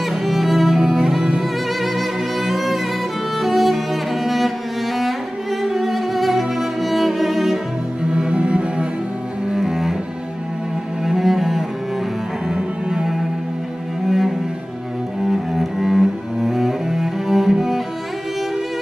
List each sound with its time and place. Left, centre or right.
0.0 s music: centre
5.6 s music: centre
8.1 s music: centre
9.5 s cello: centre
11.1 s cello: centre
12.4 s music: centre
14.0 s cello: centre